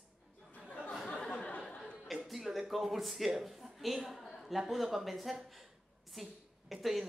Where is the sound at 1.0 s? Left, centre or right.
Left.